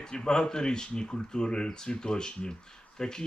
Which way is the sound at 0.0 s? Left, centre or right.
Left.